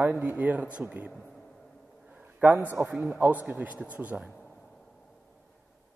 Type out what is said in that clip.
Die Ehre zu geben, ganz auf ihn ausgerichtet zu sein.